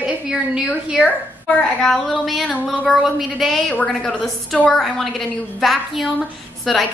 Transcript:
If you're new here, I got a little man and a little girl with me today. We're gonna go to the store. I wanna get a new vacuum so that I